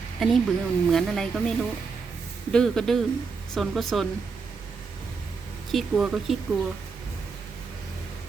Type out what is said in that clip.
อันนี้เบื่อเหมือนอะไรก็ไม่รู้ ดื้อก็ดื้อซนก็ซน ขี้กลัวก็ขี้กลัว